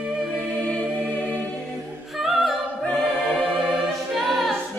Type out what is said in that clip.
How precious.